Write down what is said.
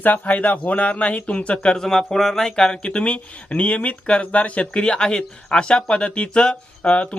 फायदा होणार नाही, तुमचं कर्ज माफ होणार नाही, कारण की तुम्ही नियमित कर्जदार शेतकरी आहेत. अशा पद्धतीचं.